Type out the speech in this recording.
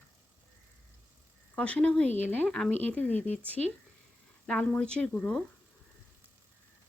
কষানো হয়ে গেলে আমি এতে দিয়ে দিচ্ছি লাল মরিচের গুঁড়ো।